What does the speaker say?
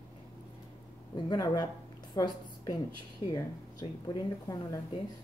We're gonna wrap first spinach here. So you put it in the corner like this.